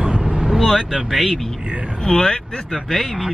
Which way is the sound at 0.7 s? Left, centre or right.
Centre.